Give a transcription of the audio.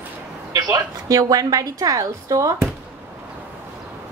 If what? You went by the tile store?